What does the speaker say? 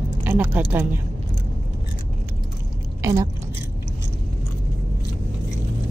Enak katanya. Enak.